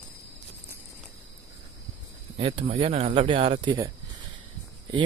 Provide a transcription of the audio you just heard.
நேற்று மதியானம் நல்லபடியாக ஆரத்திய.